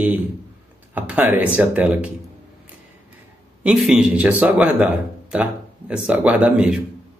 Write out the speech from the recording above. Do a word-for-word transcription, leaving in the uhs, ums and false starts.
Aparece a tela aqui. Enfim, gente, é só aguardar, tá? É só aguardar mesmo.